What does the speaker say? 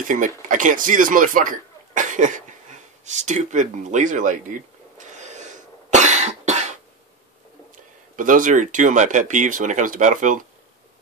Thing that I can't see this motherfucker. Stupid laser light, dude. But those are two of my pet peeves when it comes to Battlefield.